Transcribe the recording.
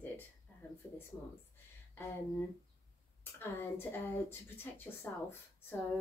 For this month, and to protect yourself. So.